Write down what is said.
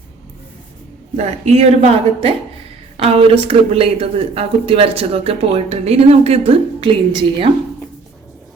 ഈ ഒരു ഭാഗത്തെ ആ ഒരു സ്ക്രിബിൾ ചെയ്തത്, ആ കുത്തി വരച്ചതൊക്കെ പോയിട്ടുണ്ട്. ഇനി നമുക്കിത് ക്ലീൻ ചെയ്യാം.